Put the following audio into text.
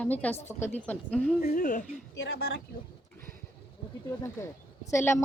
आम्हीच असतो कधी पण. 13-12 किलो. चला.